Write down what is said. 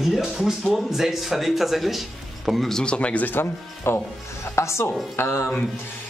Hier, Fußboden, selbst verlegt tatsächlich. Warum zoomst du auf mein Gesicht dran? Oh. Ach so.